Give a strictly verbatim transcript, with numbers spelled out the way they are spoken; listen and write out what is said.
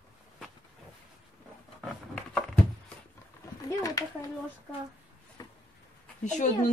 Где вот такая ложка? Еще одну.